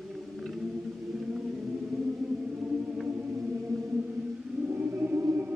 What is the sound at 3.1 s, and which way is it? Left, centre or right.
Music, right.